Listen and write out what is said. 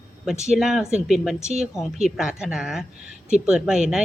บัญชีลาวซึ่งเป็นบัญชีของพี่ปรารถนาที่เปิดไว้ใน